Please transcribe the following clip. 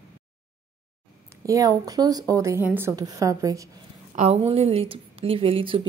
Yeah, I'll close all the ends of the fabric. I'll only leave a little bit.